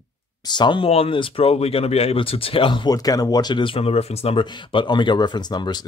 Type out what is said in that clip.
Someone is probably going to be able to tell what kind of watch it is from the reference number, but Omega reference numbers